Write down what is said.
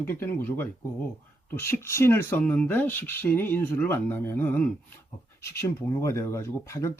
성격되는 구조가 있고, 또 식신을 썼는데 식신이 인수를 만나면은 식신 봉효가 되어가지고 파격.